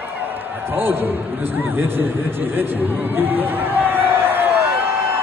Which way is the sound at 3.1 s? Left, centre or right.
Right.